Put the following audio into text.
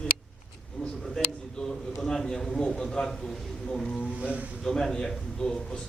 Тому що претензії до виконання умов контракту, ну, до мене як до